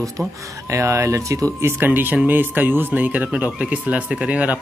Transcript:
दोस्तों, या एलर्जी, तो इस कंडीशन में इसका यूज़ नहीं करें, अपने डॉक्टर की सलाह से करें। अगर आप।